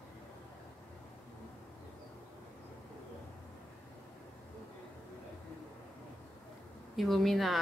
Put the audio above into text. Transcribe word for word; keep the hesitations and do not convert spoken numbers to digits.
Iluminar.